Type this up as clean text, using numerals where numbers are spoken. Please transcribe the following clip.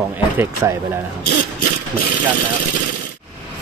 ของ AirTech ใส่ไปแล้วนะครับ เหมือนกันนะครับ